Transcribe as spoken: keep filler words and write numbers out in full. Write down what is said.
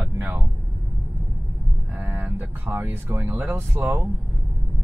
No. And the car is going a little slow.